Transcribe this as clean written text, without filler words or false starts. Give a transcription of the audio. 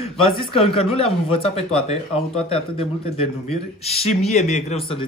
V-am zis că încă nu le-am învățat pe toate, au toate atât de multe denumiri și mie mi-e greu să le